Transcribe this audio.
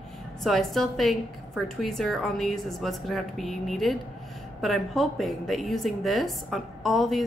So I still think for tweezer on these is what's gonna have to be needed, but I'm hoping that using this on all these